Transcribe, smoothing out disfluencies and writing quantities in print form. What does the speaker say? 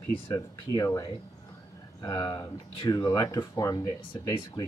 Piece of PLA to electroform this. It basically